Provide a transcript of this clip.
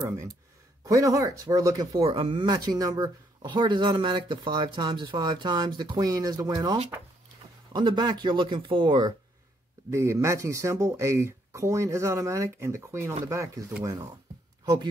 I mean. Queen of Hearts, we're looking for a matching number. A heart is automatic. The 5 times is 5 times. The queen is the win all. On the back, you're looking for the matching symbol. A coin is automatic, and the queen on the back is the win all. Hope you